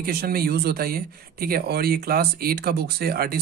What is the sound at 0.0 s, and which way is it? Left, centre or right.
Speech, right.